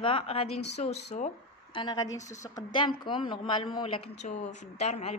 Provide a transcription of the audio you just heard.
غادي نسوسو، أنا غادي نسوسو قدامكم. Normalement الا كنتو في الدار مع.